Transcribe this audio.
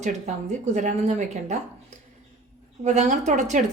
തുടച്ചെടുത്താൽ മതി, കുതിരാനൊന്നും വെക്കണ്ട. അപ്പോൾ അതങ്ങനെ തുടച്ചെടുത്ത്.